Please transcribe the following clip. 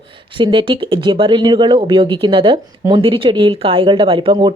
Synthetic ജിബറലിനുകൾ ഉപയോഗിക്കുന്നത് മുന്തിരിച്ചെടിയിൽ കായ്കളുടെ വലിപ്പം.